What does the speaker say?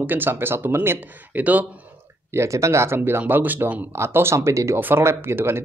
Mungkin sampai 1 menit itu ya kita nggak akan bilang bagus dong, atau sampai dia di overlap gitu kan.